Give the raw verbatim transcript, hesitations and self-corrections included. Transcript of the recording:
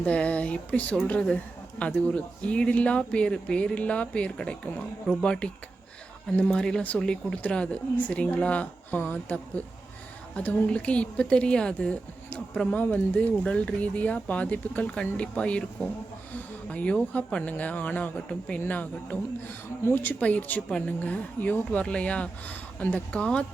அந்த எப்படி சொல்கிறது, அது ஒரு ஈடில்லா பேர், பேரில்லா பேர் கிடைக்குமா, ரொபாட்டிக் அந்த மாதிரிலாம் சொல்லி கொடுத்துறாது, சரிங்களா? தப்பு. அது உங்களுக்கு இப்போ தெரியாது, அப்புறமா வந்து உடல் ரீதியாக பாதிப்புகள் கண்டிப்பாக இருக்கும். யோகா பண்ணுங்கள், ஆணாகட்டும் பெண்ணாகட்டும் மூச்சு பயிற்சி பண்ணுங்கள். யோகா வரலையா அந்த காற்று.